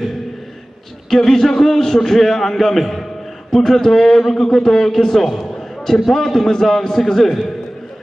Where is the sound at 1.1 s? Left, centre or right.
Centre.